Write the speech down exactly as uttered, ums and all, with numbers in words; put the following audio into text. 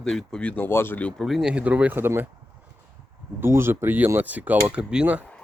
Відповідно, важелі управління гідровиходами. Дуже приємна, цікава кабіна.